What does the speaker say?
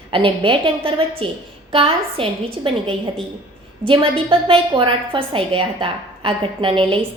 અને બે ટેન્કર વચ્ચે કાર સેન્ડવિચ બની ગઈ હતી, જેમાં દીપકભાઈ કોરાટ ફસાઈ ગયા હતા. આ ઘટનાને લઈ